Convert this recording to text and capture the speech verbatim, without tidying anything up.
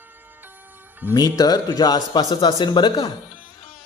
मी तर तुझ्या आसपासच असेन बरं का.